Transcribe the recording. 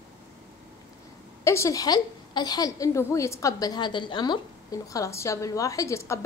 إيش الحل؟ الحل إنه هو يتقبل هذا الأمر، إنه خلاص جاب الواحد يتقبل.